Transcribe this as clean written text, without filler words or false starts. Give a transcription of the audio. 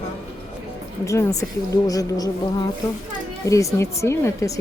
Джинсиків дуже-дуже багато. Різні ціни.